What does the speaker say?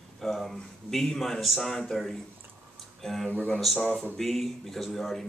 B minus sine 30, and we're going to solve for B because we already